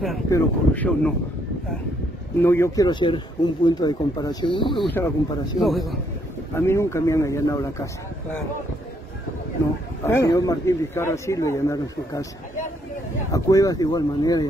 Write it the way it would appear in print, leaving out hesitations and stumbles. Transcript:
Pero corrupción no. No, yo quiero hacer un punto de comparación. No me gusta la comparación. Lógico. A mí nunca me han allanado la casa. Claro. No, al señor Martín Vizcarra sí le allanaron su casa. A Cuevas de igual manera.